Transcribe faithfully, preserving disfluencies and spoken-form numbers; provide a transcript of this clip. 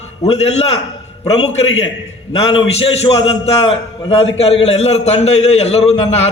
ಉಳಿದೆಲ್ಲ ಪ್ರಮುಖರಿಗೆ ನಾನು ವಿಶೇಷವಾದಂಥ ಪದಾಧಿಕಾರಿಗಳೆಲ್ಲರ ತಂಡ ಇದೆ, ಎಲ್ಲರೂ ನನ್ನ.